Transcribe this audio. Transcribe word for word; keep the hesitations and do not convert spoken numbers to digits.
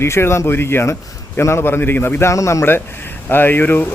പരീക്ഷ എഴുതാൻ പോയിരിക്കുകയാണ് എന്നാണ് പറഞ്ഞിരിക്കുന്നത്. അപ്പോൾ ഇതാണ് നമ്മുടെ ആ, ഈ ഒരു.